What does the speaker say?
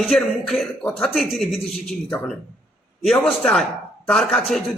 নিজের মুখের কথাতেই তিনি বিদেশি চিহ্নিত হলেন। এই অবস্থায় তার কাছে যদি